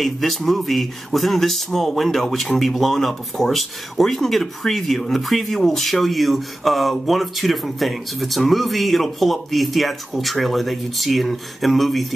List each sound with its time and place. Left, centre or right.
0.0 s speech: centre